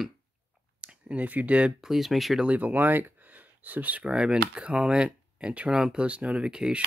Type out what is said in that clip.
And if you did, please make sure to leave a like, subscribe, and comment, and turn on post notifications.